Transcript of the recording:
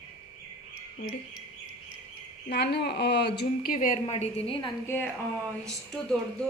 ನೋಡಿ, ನಾನು ಜುಮ್ಕಿ ವೇರ್ ಮಾಡಿದ್ದೀನಿ. ನನಗೆ ಇಷ್ಟು ದೊಡ್ಡದು.